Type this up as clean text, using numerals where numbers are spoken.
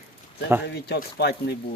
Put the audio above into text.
Це вже Вітьок спать не буде.